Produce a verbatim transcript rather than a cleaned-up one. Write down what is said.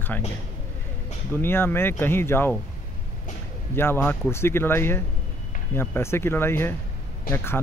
खाएंगे। दुनिया में कहीं जाओ, या वहाँ कुर्सी की लड़ाई है, या पैसे की लड़ाई है, या खाना।